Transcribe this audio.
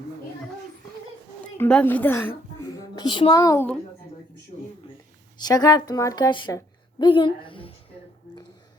Ben bir daha pişman oldum. Şaka yaptım arkadaşlar. Bugün.